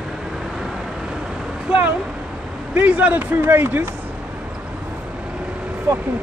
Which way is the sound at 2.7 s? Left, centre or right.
Right.